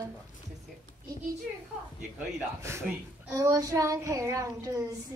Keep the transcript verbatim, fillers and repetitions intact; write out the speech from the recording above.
谢谢。一一句话也可以啦，都可以。嗯，我希望可以让就是。